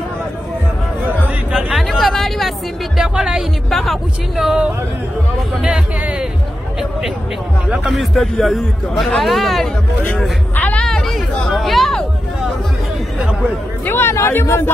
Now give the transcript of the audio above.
Ani gwe baali basimbiddeko layini paka ku kino? Yakami stage yayiika. Alaali. Alaali. Yo. Ndi wano ndi.